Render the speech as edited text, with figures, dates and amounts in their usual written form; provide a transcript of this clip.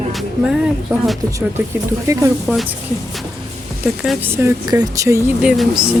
Мед, багато чого, такі духи карпатські. Таке всяке, чаї дивимося.